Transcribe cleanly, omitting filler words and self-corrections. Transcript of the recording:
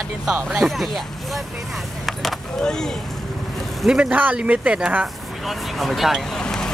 ดินสออะไรเหี้ย นี่เป็นท่า limited นะฮะ เอาไม่ใช่